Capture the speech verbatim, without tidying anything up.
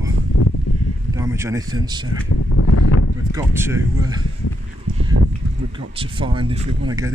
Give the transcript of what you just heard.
Damage anything, so we've got to uh, we've got to find, if we want to get